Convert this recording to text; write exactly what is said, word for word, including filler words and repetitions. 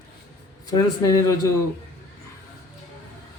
Friends, నేను ఈరోజు.